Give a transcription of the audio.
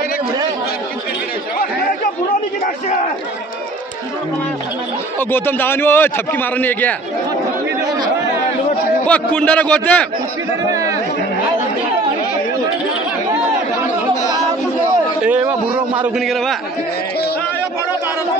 ओ गौतम जावनी ओ थपकी मारनी है क्या? ओ कुंडर गौतम। ए वा बुर्रो मारो कुनी के बा।